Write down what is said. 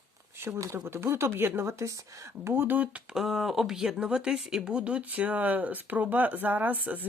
Що будуть робити? Будуть об'єднуватись і будуть спроба зараз.